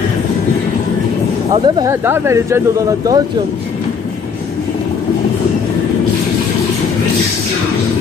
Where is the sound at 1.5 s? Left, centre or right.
Centre.